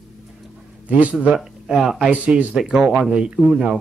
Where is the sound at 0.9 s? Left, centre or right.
Right.